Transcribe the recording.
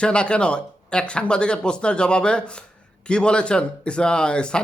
না কেন? এক সাংবাদিকের প্রশ্নের জবাবে কি বলেছেন?